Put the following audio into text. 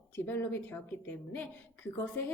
develop이 되었기 때문에 그것에